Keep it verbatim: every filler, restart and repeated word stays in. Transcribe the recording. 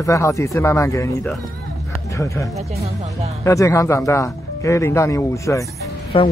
分好几次慢慢给你的，对不对？要健康长大。要健康长大，可以领到你五岁。分。